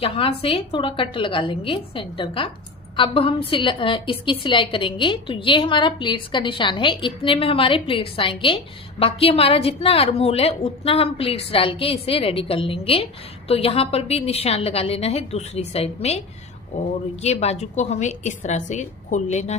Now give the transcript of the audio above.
यहाँ से थोड़ा कट लगा लेंगे सेंटर का। अब हम इसकी सिलाई करेंगे। तो ये हमारा प्लीट्स का निशान है, इतने में हमारे प्लीट्स आएंगे। बाकी हमारा जितना आर्म होल है उतना हम प्लीट्स डाल के इसे रेडी कर लेंगे। तो यहाँ पर भी निशान लगा लेना है दूसरी साइड में, और ये बाजू को हमें इस तरह से खोल लेना।